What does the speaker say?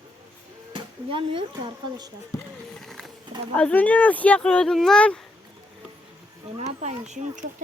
Yanmıyor ki arkadaşlar. Az önce nasıl yakıyordun lan? E ne yapayım şimdi çok.